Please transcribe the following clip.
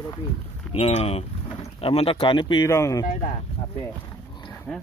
Nah, emang regane piro? Kabeh.